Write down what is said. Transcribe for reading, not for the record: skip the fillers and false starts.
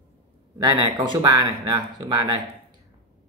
Đây này, con số 3 này, đây, số 3 đây.